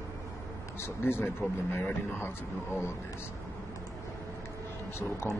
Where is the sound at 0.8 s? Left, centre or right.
Left.